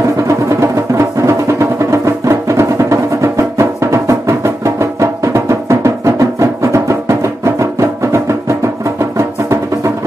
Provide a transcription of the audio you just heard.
(no speech)